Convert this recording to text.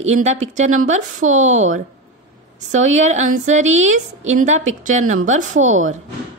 In the picture number 4. So your answer is in the picture number 4.